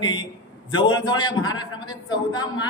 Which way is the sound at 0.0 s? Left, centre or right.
Centre.